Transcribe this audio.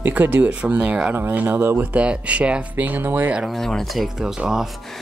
We could do it from there. I don't really know though, with that shaft being in the way, I don't really want to take those off.